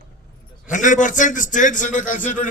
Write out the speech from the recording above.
100% state central కలిసినటువంటి.